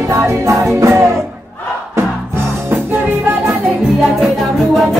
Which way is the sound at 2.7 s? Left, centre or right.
Right.